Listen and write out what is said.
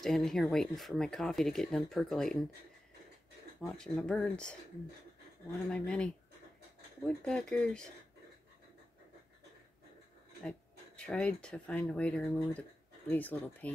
Standing here waiting for my coffee to get done percolating, watching my birds, one of my many woodpeckers. I tried to find a way to remove these little